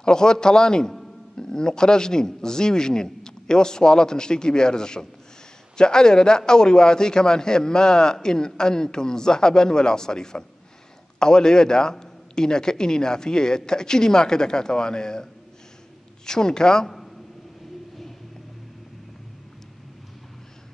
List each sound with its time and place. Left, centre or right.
0.0 s a man's voice: centre
16.3 s a man's voice: centre